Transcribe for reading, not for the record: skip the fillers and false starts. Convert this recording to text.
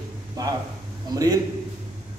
مع تمرين.